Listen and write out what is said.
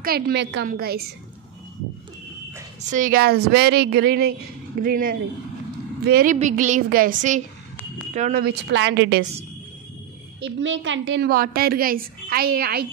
It may come, guys. See guys, very greenery, very big leaf, guys. See, don't know which plant it is. It may contain water, guys. I